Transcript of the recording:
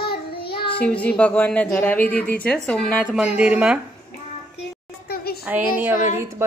શિવજી ભગવાનને ધરાવી દીધી છે સોમનાથ મંદિરમાં. આ એની હવે રીત.